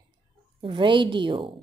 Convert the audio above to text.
Radio.